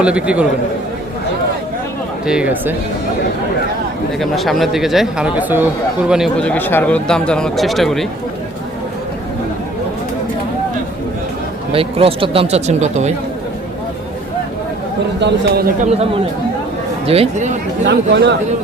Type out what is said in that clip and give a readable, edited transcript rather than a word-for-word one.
হলে বিক্রি করবেন। ঠিক আছে, দেখে আমরা সামনের দিকে যাই, আরও কিছু কুরবানি উপযোগী ষাঁড় গরুর দাম জানানোর চেষ্টা করি। ভাই, ক্রসটার দাম চাচ্ছেন কত ভাই? দাম কেমন? জি ভাই? দাম কয় না।